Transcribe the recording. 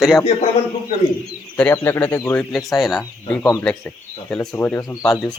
ते प्रमाण खूप कमी आहे. तरी आपल्याकडे ते ग्रोईप्लेक्स आहे ना, बी कॉम्प्लेक्स आहे, त्याला सुरुवातीपासून 5 दिवस.